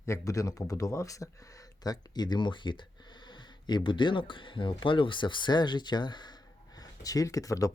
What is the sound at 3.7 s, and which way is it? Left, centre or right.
Speech, left.